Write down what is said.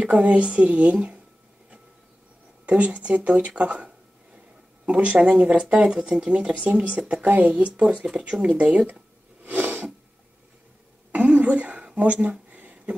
Пиковая сирень. Тоже в цветочках. Больше она не вырастает, вот сантиметров 70 такая есть поросль, причем не дает. Вот, можно.